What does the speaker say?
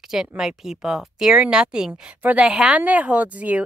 My people, fear nothing, for the hand that holds you